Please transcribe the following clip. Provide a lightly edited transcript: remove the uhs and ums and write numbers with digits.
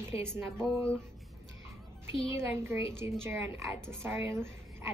Place in a bowl. Peel and grate ginger and add to sorrel. Add